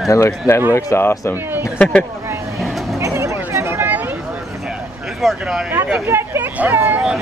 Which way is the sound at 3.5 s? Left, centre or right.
Right.